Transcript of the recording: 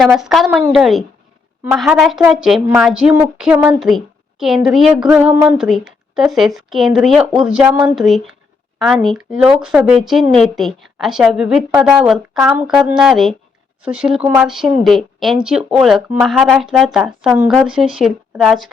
नमस्कार मंडळी, महाराष्ट्राचे माजी मुख्यमंत्री, केंद्रीय गृहमंत्री तसेच केंद्रीय ऊर्जा मंत्री आणि लोकसभेचे नेते अशा विविध पदावर काम करणारे सुशीलकुमार शिंदे यांची ओळख महाराष्ट्राचा संघर्षशील.